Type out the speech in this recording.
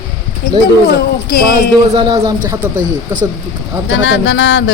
लय दिवस, 5 दिवस झाले आज आमच्या हातात आहे हे. कसं आमच्या हाताने. दना.